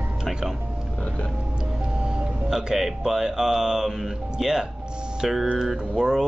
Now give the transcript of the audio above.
Honeycomb. Okay. Okay, but yeah, third world.